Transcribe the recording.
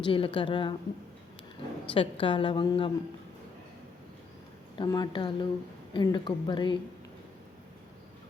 జీలకర్ర, చెక్క, లవంగం, టమాటాలు, ఎండు కొబ్బరి.